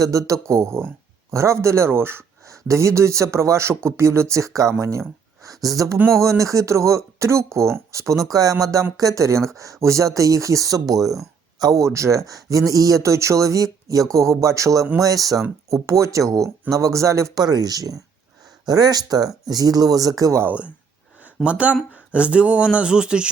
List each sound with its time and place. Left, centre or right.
0.0 s speech: right
2.5 s a man's voice: right
11.6 s a man's voice: right
11.9 s a man's voice: right
15.7 s a man's voice: right
21.4 s speech: right